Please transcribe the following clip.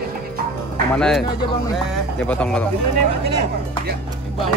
Yang mana ya? Ini aja, Bang, nih. Ya potong-potong.